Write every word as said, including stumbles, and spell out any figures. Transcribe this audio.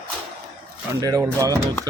വണ്ടിയുടെ ഉൾഭാഗം നോക്കുക.